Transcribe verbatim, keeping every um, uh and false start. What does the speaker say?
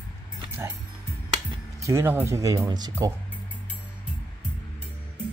Đây. Dưới nó có chữ ghi Mexico.